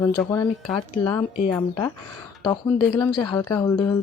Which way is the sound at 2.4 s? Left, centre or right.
Centre.